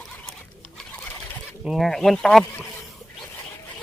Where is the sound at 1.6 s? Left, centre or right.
Centre.